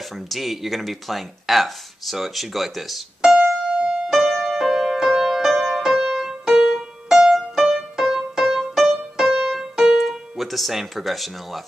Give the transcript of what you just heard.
From D, you're going to be playing F, so it should go like this. With the same progression in the left.